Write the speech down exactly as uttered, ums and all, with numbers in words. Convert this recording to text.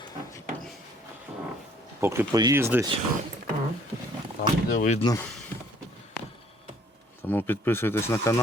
Поки поїздить, там буде видно. Тому підписуйтесь на канал.